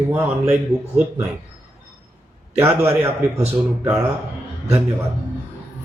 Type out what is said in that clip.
किंवा online book होत नाही. त्याद्वारे आपली फसवणूक टाळा. धन्यवाद.